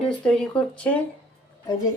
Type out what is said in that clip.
তৈরি করছে। এই যে।